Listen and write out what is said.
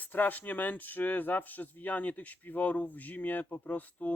Strasznie męczy zawsze zwijanie tych śpiworów w zimie po prostu.